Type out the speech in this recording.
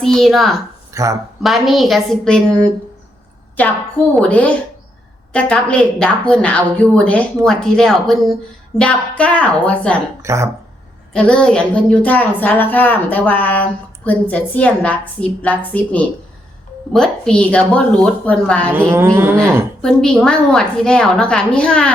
4 เนาะ ครับ บาดนี้ก็สิเป็นจับคู่เด้ แต่กับเลขดับเพิ่นน่ะเอาอยู่เด้ งวดที่แล้วเพิ่นดับ 9 ว่าซั่น ครับ ก็เลยอันเพิ่นอยู่ทางสารคาม แต่ว่าเพิ่นจะเซียนหลัก 10 หลัก 10 นี่ เบิดปีก็บ่หลุด เพิ่นว่าเลขวิ่งนะ เพิ่นวิ่งมางวดที่แล้วเนาะค่ะ มี 5